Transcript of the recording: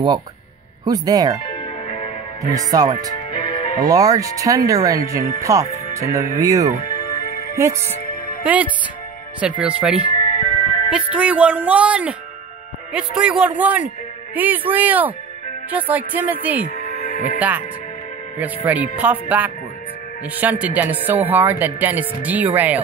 Woke. Who's there? Then he saw it. A large tender engine puffed in the view. It's, said Fearless Freddy. It's 311! It's 311! He's real! Just like Timothy! With that, Fearless Freddy puffed backwards and shunted Dennis so hard that Dennis derailed.